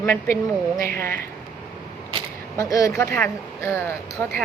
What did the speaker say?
มันเป็นหมูไงฮะ บังเอิญเขาทาน